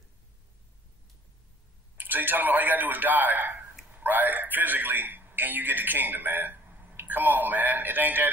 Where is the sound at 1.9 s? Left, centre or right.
Right.